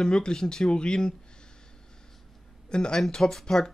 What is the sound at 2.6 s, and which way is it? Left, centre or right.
Speech, centre.